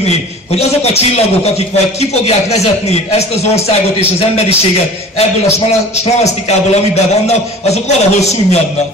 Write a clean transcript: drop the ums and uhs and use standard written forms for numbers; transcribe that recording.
Hogy azok a csillagok, akik majd ki fogják vezetni ezt az országot és az emberiséget ebből a slamasztikából, amiben vannak, azok valahol szunnyadnak.